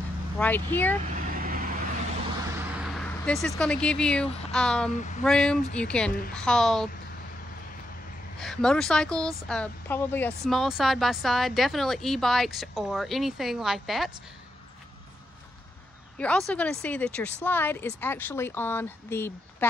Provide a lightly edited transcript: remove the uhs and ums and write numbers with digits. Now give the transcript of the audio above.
Right here. This is going to give you room. You can haul motorcycles, probably a small side-by-side, definitely e-bikes or anything like that. You're also going to see that your slide is actually on the back.